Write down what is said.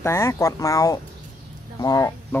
តាគាត់មក។